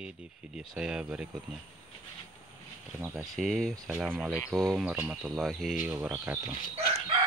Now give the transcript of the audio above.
Di video saya berikutnya. Terima kasih. Assalamualaikum warahmatullahi wabarakatuh.